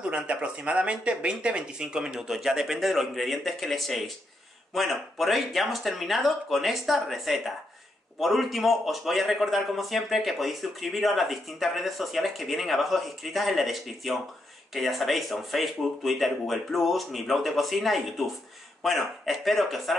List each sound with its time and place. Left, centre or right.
0.0 s a man's voice: centre